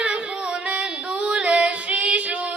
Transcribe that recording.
خونه دول شیش.